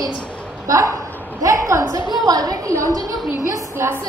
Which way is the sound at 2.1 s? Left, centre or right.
Right.